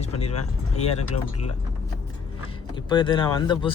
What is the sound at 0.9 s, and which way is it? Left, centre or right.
Speech, centre.